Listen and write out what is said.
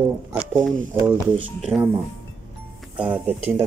Upon all those drama, the Tinder